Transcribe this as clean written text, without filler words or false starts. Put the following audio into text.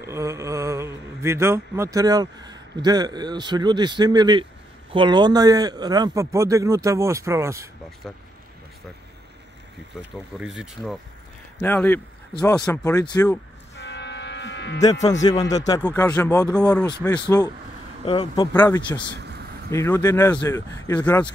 video materijal gde su ljudi snimili, kolona je, rampa podignuta, voz prolazi. Baš tako, baš tako. I to je toliko rizično. Ne, ali zvao sam policiju, defanzivan, da tako kažem, odgovor u smislu popravit će se. I ljudi ne znaju. Iz gradske